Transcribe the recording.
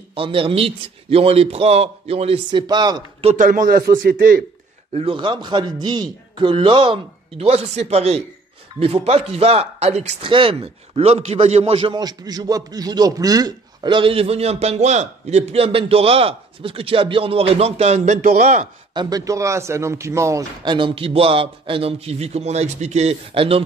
En ermite, et on les prend et on les sépare totalement de la société. Le Ramchal dit que l'homme, il doit se séparer. Mais il ne faut pas qu'il va à l'extrême. L'homme qui va dire, moi je mange plus, je bois plus, je dors plus. Alors il est devenu un pingouin. Il n'est plus un Ben Torah. C'est parce que tu es habillé en noir et blanc que tu es un Ben Torah. Un Ben Torah, c'est un homme qui mange, un homme qui boit, un homme qui vit comme on a expliqué, un homme